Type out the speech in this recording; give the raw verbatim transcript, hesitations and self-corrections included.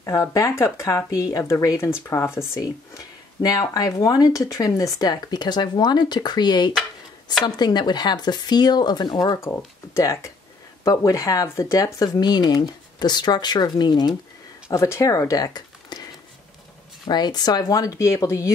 A backup copy of the Raven's Prophecy. Now, I've wanted to trim this deck because I've wanted to create something that would have the feel of an oracle deck, but would have the depth of meaning, the structure of meaning of a tarot deck, right? So I've wanted to be able to use